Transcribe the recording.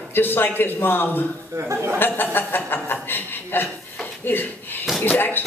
Just like his mom. He's actually.